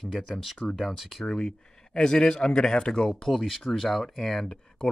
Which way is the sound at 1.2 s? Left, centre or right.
Left.